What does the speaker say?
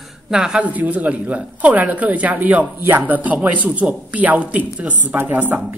那他是提出这个理论，后来的科学家利用氧的同位素做标定，这个18要上。